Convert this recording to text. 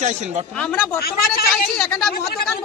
চাইছেন বর্তমানে? আমরা বর্তমানে চাইছি এখানটা মদ দোকান।